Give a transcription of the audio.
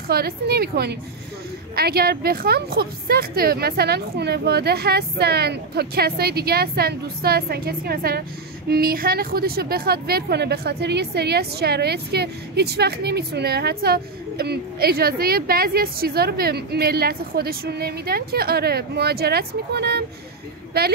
خالصی نمی کنیم. اگر بخوام خب سخته، مثلا خانواده هستن، کسای دیگه هستن، دوستا هستن، کسی که مثلا میهن خودشو بخواد ول کنه به خاطر یه سری از شرایط که هیچ وقت نمی‌تونه، حتی اجازه بعضی از چیزا رو به ملت خودشون نمی‌دن که آره مهاجرت می‌کنم ولی.